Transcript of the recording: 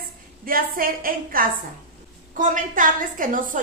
De hacer en casa. Comentarles que no soy